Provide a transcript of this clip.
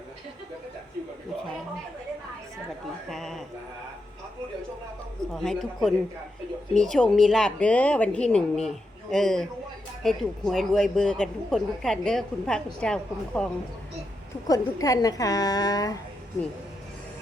นะคะ สวัสดีค่ะ ขอให้ทุกคน มีโชคมีลาภเด้อวันที่ 1นี่ เออ ให้ถูกหวยรวยเบอร์กันทุกคนทุกท่านเด้อคุณพระคุณเจ้าคุ้มครอง ทุกคนทุกท่านนะคะ นี่